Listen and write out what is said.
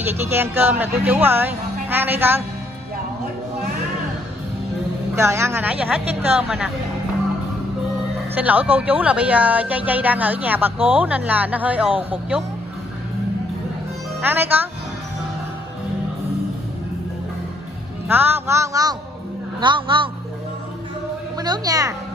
Giờ chị Trang ăn cơm nè cô chú ơi. Ăn đi con. Trời, ăn hồi nãy giờ hết chén cơm rồi nè. Xin lỗi cô chú là bây giờ Chay Chay đang ở nhà bà cố nên là nó hơi ồn một chút. Ăn đây con. Ngon ngon ngon. Ngon ngon. Uống nước nha.